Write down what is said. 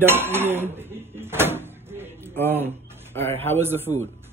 Done eating. All right, how was the food?